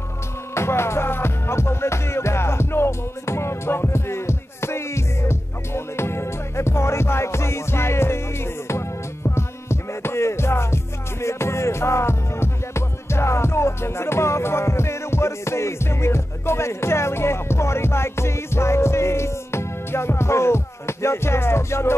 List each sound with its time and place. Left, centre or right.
0.6 s music: left